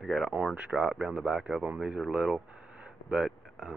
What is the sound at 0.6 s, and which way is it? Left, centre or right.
Speech, right.